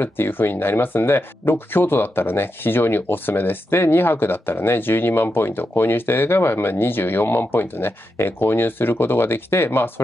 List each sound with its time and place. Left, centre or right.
0.0 s speech: left